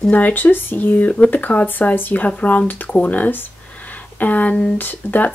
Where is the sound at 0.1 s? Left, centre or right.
Left.